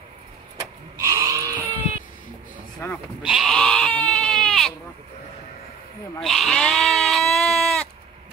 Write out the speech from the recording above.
بس أنا كنت بجيب كذا مرة بره، هي معايا.